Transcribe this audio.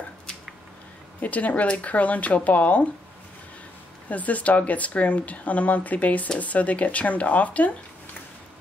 It didn't really curl into a ball, because this dog gets groomed on a monthly basis, so they get trimmed often.